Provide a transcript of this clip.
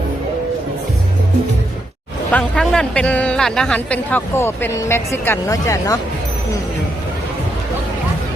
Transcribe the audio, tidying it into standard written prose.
ฝั่งทางนั้นเป็นร้านอาหารเป็นทาโก้เป็นเม็กซิกันเนาะจ้ะเนาะ